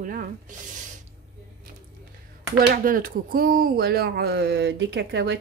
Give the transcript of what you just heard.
Là, hein. Ou alors de la noix de coco, ou alors des cacahuètes.